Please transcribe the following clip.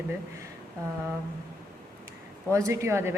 Positive ಆದ.